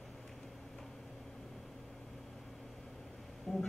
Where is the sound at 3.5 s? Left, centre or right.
Centre.